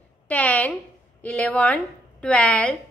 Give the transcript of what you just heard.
10, 11, 12.